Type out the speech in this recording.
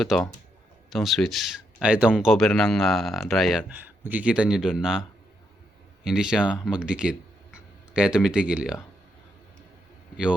Itong switch, ay itong cover ng dryer. Makikita nyo doon na hindi siya magdikit. Kaya tumitigil yun.